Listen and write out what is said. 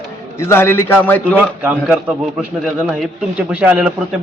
जी झालेली काम आहेत किंवा तुम्ही काम करता भाऊ, प्रश्न त्याचा नाही. तुमच्यापाशी आलेला प्रत्येक.